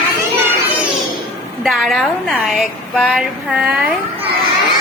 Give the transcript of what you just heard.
দাঁড়াও না একবার ভাই।